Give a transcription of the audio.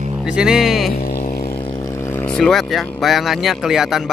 Di sini siluet ya, bayangannya kelihatan.